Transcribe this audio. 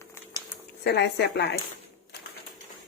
ใส่หลายแซ่บหลาย